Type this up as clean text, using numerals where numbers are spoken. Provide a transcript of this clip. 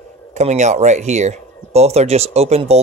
coming out right here. Both are just open voltage.